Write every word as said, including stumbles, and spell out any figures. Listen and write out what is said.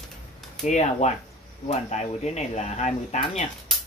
Cái hoành, cái hoành tại vị trí này là hai mươi tám nha.